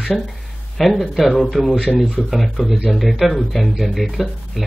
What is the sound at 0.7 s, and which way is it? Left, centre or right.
Speech, centre.